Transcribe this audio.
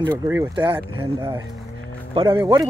To agree with that. And but I mean, what did